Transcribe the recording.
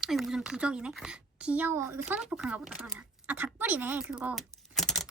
아, 이거 무슨 부적이네? 귀여워. 이거 선우포카인가 보다 그러면. 아, 닭불이네 그거.